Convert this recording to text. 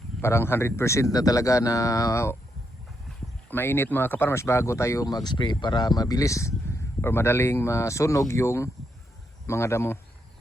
Parang 100% na talaga na mainit, mga kaparmers, bago tayo mag-spray para mabilis or madaling masunog yung mga damo.